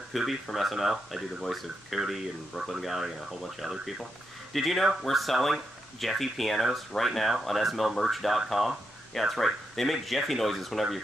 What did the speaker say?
Poobie from SML. I do the voice of Cody and Brooklyn Guy and a whole bunch of other people. Did you know we're selling Jeffy pianos right now on smlmerch.com? Yeah, that's right. They make Jeffy noises whenever you